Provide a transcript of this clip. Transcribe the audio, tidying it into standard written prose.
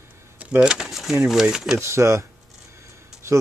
But anyway, it's so.